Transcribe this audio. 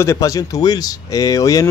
De Passion to Wheels, hoy en